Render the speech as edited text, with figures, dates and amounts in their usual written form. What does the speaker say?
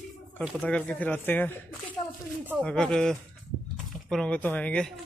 कल पता करके फिर आते हैं, अगर ओपन होगा तो आएंगे।